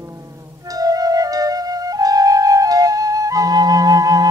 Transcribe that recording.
(no speech)